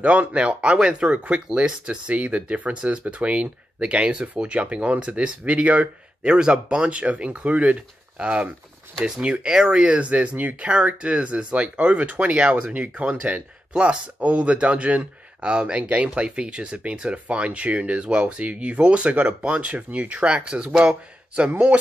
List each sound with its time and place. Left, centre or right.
0.0 s speech: right